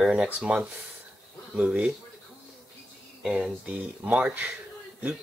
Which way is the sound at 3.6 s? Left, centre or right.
Right.